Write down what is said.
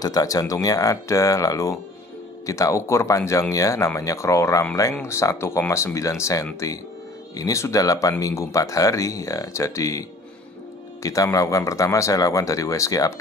Detak jantungnya ada, lalu kita ukur panjangnya, namanya Croram length 1,9 cm. Ini sudah 8 minggu 4 hari ya. Jadi kita melakukan pertama, saya lakukan dari USG.